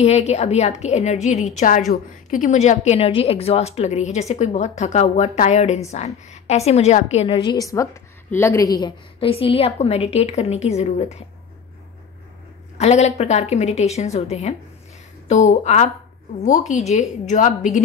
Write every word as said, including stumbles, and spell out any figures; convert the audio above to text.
है कि अभी आपकी एनर्जी रिचार्ज हो, क्योंकि मुझे आपकी एनर्जी एग्जॉस्ट लग रही है, जैसे कोई बहुत थका हुआ टायर्ड इंसान, ऐसे मुझे आपकी एनर्जी इस वक्त लग रही है। तो इसीलिए आपको मेडिटेट करने की ज़रूरत है। अलग अलग प्रकार के मेडिटेशंस होते हैं, तो आप वो कीजिए जो आप बिगिनिंग।